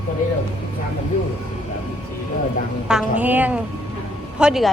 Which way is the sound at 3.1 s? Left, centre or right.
Centre.